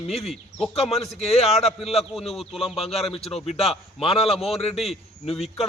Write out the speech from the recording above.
మీది. ఒక్క మనిషికి ఏ ఆడపిల్లకు నువ్వు తులం బంగారం ఇచ్చినావు బిడ్డ మానాల మోహన్ రెడ్డి? నువ్వు ఇక్కడ.